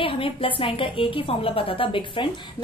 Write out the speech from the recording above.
हमें +9 का एक ही फॉर्मूला पता था, बिग फ्रेंड।